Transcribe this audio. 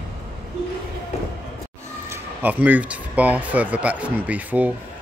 I've moved the bar further back from before.